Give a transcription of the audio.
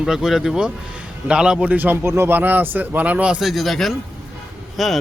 আমরা করে দিব। ডালা বডি সম্পূর্ণ বানানো আছে, এই যে দেখেন, হ্যাঁ।